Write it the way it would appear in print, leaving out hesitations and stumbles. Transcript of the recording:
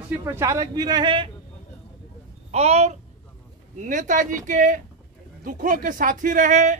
प्रचारक भी रहे और नेताजी के दुखों के साथी रहे।